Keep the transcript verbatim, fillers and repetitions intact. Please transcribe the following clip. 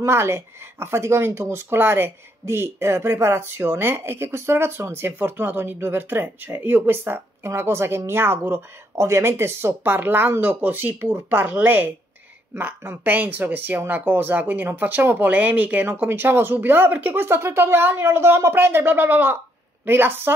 Normale affaticamento muscolare di eh, preparazione e che questo ragazzo non sia infortunato ogni due per tre. Cioè, io questa è una cosa che mi auguro. Ovviamente sto parlando così pour parler, ma non penso che sia una cosa, quindi non facciamo polemiche, non cominciamo subito, ah, perché questo a trentadue anni non lo dovevamo prendere, bla bla bla bla. Rilassate.